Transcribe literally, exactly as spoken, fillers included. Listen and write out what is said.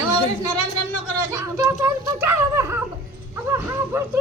નવા વર્ષના રામ રામ ન કરવા જોઈએ. હવે હા હવે હા.